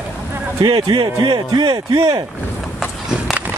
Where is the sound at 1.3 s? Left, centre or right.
Right.